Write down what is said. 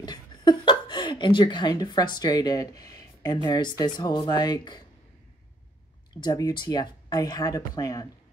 And you're kind of frustrated. And there's this whole like, WTF, I had a plan.